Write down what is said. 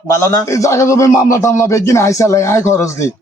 ভালো না। এই জায়গা জমি মামলা টামলা বেগিন I চালাই, আই খরচ দিই।